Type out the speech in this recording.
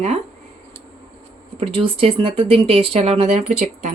ఇప్పుడు జ్యూస్ చేసిన తర్వాత దీని టేస్ట్ ఎలా ఉన్నది అప్పుడు చెప్తాను.